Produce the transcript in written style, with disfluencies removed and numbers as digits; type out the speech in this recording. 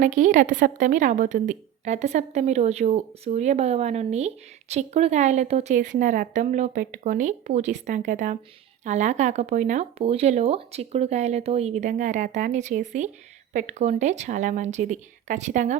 మనకి రథసప్తమి రాబోతుంది. రథసప్తమి రోజు సూర్యభగవానుణ్ణి చిక్కుడుకాయలతో చేసిన రథంలో పెట్టుకొని పూజిస్తాం కదా. అలా కాకపోయినా పూజలో చిక్కుడుకాయలతో ఈ విధంగా రథాన్ని చేసి పెట్టుకుంటే చాలా మంచిది. ఖచ్చితంగా.